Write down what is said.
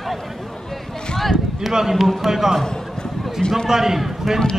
일반 2부 8강 징검다리 프렌즈.